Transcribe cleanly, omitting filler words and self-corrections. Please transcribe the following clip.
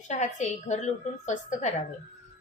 शहाचे घर लुटून फस्त करावे.